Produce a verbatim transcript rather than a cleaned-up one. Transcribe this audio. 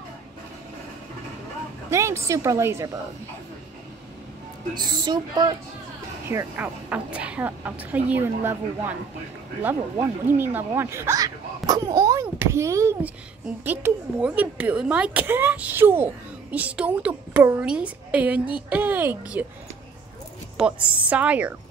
The name's Super Laserbird. Super. Here, I'll, I'll tell I'll tell you in level one. Level one? What do you mean level one? Ah! Come on, pigs! Get to work and build my castle! We stole the birdies and the eggs. But sire,